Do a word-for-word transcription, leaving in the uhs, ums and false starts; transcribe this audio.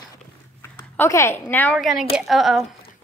Okay, now we're gonna get, uh-oh.